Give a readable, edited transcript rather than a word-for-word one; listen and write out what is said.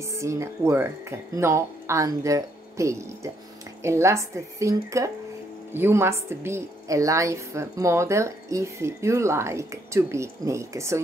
Work, no underpaid. And last thing, you must be a life model if you like to be naked. So.